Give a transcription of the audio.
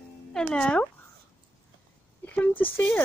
Hello. You come to see us?